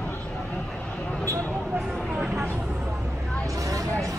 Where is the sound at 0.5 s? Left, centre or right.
Centre.